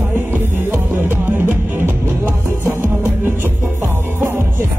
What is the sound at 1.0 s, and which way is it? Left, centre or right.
Music, right.